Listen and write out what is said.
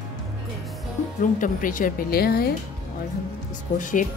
Room temperature पे ले आए और हम इसको शेप।